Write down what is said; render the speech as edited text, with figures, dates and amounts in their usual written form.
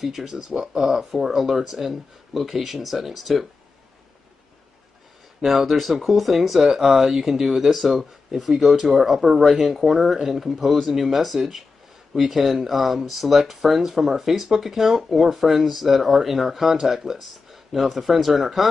Features as well for alerts and location settings too. Now there's some cool things that you can do with this. So if we go to our upper right hand corner and compose a new message, we can select friends from our Facebook account or friends that are in our contact list. Now if the friends are in our